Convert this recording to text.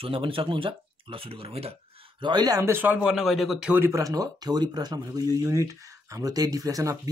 सोध्न पनि सक्नुहुन्छ। ल सुरु गरौँ है त। र अहिले हामीले सल्भ गर्न गइरहेको थ्योरी प्रश्न हो। थ्योरी प्रश्न भनेको यो युनिट हाम्रो त्यही डिफ्लेक्सन अफ।